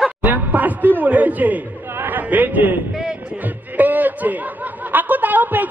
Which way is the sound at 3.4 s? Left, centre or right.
Right.